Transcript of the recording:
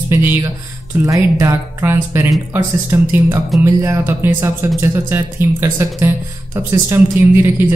में जाइएगा तो light, dark, transparent और सिस्टम थीम आपको मिल जाएगा। तो अपने हिसाब से आप जैसा चाहे थीम कर सकते हैं। तो आप सिस्टम थीम भी रखिए।